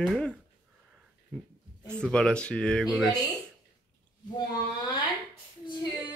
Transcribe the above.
素晴らしい英語です。 One, two.